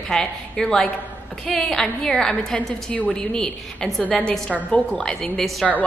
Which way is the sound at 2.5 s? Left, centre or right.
Left.